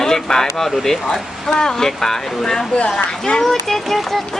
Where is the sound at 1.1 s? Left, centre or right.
Centre.